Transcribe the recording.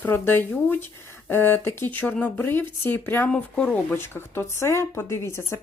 Продають такі чорнобривці прямо в коробочках. То це, подивіться, це.